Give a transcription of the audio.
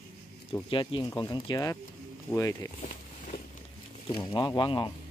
Chuột chết với con rắn chết, quê thiệt. Chung là ngó quá ngon.